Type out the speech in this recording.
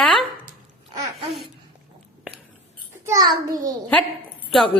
Chocolate. हट, chocolate.